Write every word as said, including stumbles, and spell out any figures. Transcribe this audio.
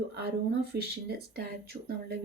Arowana ഫിഷിന്റെ statue നമ്മളുടെ.